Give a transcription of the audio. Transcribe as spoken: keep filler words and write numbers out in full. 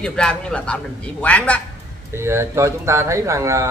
Điều tra cũng như là tạm đình chỉ vụ án đó. Thì cho chúng ta thấy rằng là.